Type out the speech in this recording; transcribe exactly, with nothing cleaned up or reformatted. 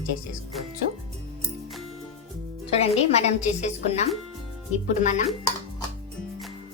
చేసేసుకోవచ్చు. చూడండి, మనం చేసేసుకున్నాం. ఇప్పుడు మనం.